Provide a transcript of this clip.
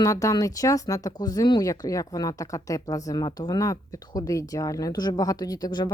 На даний час, на таку зиму, як вона така тепла зима, то вона підходить ідеально. Я дуже багато діток вже.